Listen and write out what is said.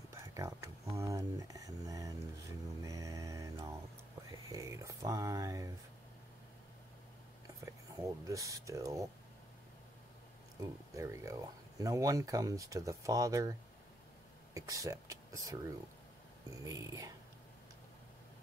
Back out to 1 and then zoom in all the way to 5. If I can hold this still. Ooh, there we go. No one comes to the Father except through me.